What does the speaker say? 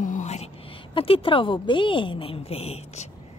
Amore, ma ti trovo bene invece.